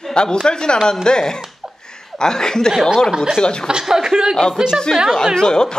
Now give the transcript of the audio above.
아, 못 살진 않았는데. 아, 근데 영어를 못 해가지고. 아, 그러게. 아, 그 쓰셨어요, 안 써요?